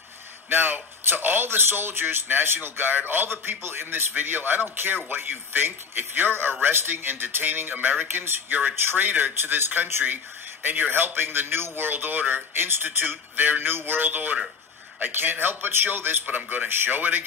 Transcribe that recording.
Now, to all the soldiers, National Guard, all the people in this video, I don't care what you think. If you're arresting and detaining Americans, you're a traitor to this country, and you're helping the New World Order institute their New World Order. I can't help but show this, but I'm going to show it again.